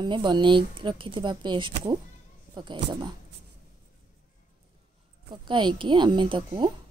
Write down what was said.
ଆମେ ବନେଇ ରଖିଥିବା ପେଷ୍ଟକୁ ପକାଇଦେବା। ପକାଇକି ଆମେ ତାକୁ।